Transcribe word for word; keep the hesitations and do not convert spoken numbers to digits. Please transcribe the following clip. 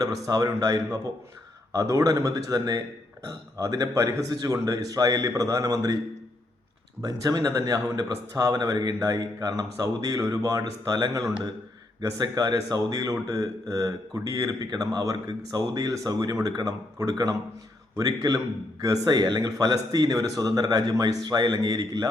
പ്രസ്താവന ഉണ്ടായിരുന്നു. അപ്പോൾ അതോടനുബന്ധിച്ച് തന്നെ അതിനെ പരിഹസിച്ചുകൊണ്ട് ഇസ്രായേലി പ്രധാനമന്ത്രി ബെഞ്ചമിൻ നെതന്യാഹുവിന്റെ പ്രസ്താവന വരികയുണ്ടായി. കാരണം സൗദിയിൽ ഒരുപാട് സ്ഥലങ്ങളുണ്ട്, ഗസക്കാരെ സൗദിയിലോട്ട് കുടിയേറിപ്പിക്കണം, അവർക്ക് സൗദിയിൽ സൗകര്യമെടുക്കണം കൊടുക്കണം. ഒരിക്കലും ഗസയെ അല്ലെങ്കിൽ ഫലസ്തീനെ ഒരു സ്വതന്ത്ര രാജ്യമായി ഇസ്രായേൽ അംഗീകരിക്കില്ല.